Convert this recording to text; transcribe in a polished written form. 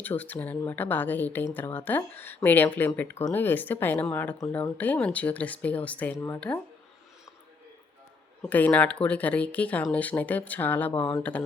చూస్తున్నాను అనమాట. బాగా హీట్ అయిన తర్వాత మీడియం ఫ్లేమ్ పెట్టుకొని వేస్తే పైన మాడకుండా ఉంటే మంచిగా క్రిస్పీగా వస్తాయి అన్నమాట. ఇంకా ఈ నాటుకోడి కర్రీకి కాంబినేషన్ అయితే చాలా బాగుంటుంది.